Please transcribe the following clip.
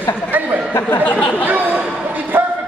Anyway, you would be perfect.